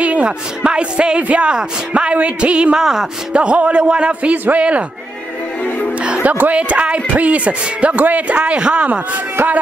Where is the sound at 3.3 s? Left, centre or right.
Right.